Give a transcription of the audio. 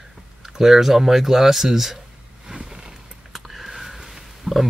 Glares on my glasses. I'm